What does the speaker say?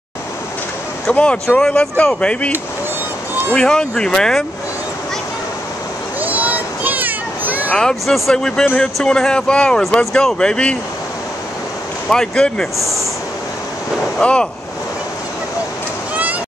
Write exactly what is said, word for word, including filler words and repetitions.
Come on, Troy, let's go, baby. We hungry, man. I'm just saying we've been here two and a half hours. Let's go, baby. My goodness. Oh.